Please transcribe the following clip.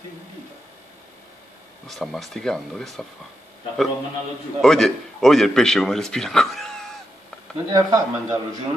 Lo sta masticando, che sta a fare? Sta provando a mandarlo giù. O vedi il pesce come respira ancora? Non gliela fa a mandarlo giù, non.